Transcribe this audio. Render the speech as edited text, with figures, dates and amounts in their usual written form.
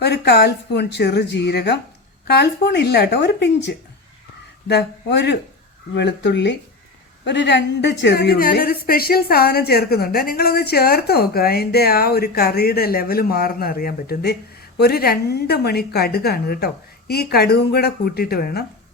ഒരു 1/4 സ്പൂൺ ചെറു ജീരകം, 1/4 സ്പൂൺ ഇല്ല കേട്ടോ, ഒരു പിഞ്ച്. ഇതാ ഒരു വെളുത്തുള്ളി, ഒരു 2 ചെറിയ ഉള്ളി. ഞാനൊരു സ്പെഷ്യൽ സാധനം ചേർക്കുന്നുണ്ട്, നിങ്ങളൊന്ന് ചേർത്ത് നോക്കുക, അതിന്റെ ആ ഒരു കറിയുടെ ലെവൽ മാറുന്ന അറിയാൻ പറ്റും. ദേ ഒരു 2 മണി കടുകാണ് കേട്ടോ. ഈ കടുകും കൂടെ കൂട്ടിയിട്ട് വേണം.